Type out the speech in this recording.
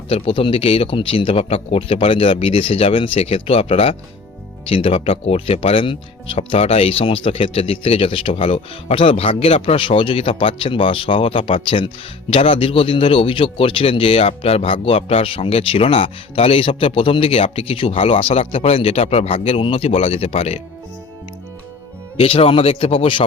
সপ্তাহের প্রথম দিকে এইরকম চিন্তাভাবনা করতে পারেন। যারা বিদেশে যাবেন সেক্ষেত্রেও আপনারা চিন্তাভাবনা করতে পারেন। সপ্তাহটা এই সমস্ত ক্ষেত্রের দিক থেকে যথেষ্ট ভালো, অর্থাৎ ভাগ্যের আপনারা সহযোগিতা পাচ্ছেন বা সহায়তা পাচ্ছেন। যারা দীর্ঘদিন ধরে অভিযোগ করছিলেন যে আপনার ভাগ্য আপনার সঙ্গে ছিল না, তাহলে এই সপ্তাহের প্রথম দিকে আপনি কিছু ভালো আশা রাখতে পারেন, যেটা আপনার ভাগ্যের উন্নতি বলা যেতে পারে। এছাড়াও আমরা দেখতে পাবো।